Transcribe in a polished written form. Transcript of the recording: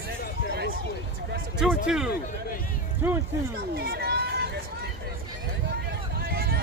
2-2. 2-2.